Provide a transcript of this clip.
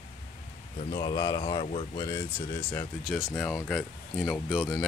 I know a lot of hard work went into this after just now I got, you know, building